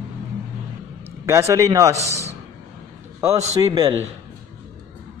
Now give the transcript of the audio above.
Gasoline hose. Hose swivel.